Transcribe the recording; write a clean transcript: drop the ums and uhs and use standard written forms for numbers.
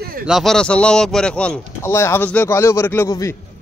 لا فرس، الله أكبر يا اخوان، الله يحافظ لكم عليه ويبارك لكم فيه.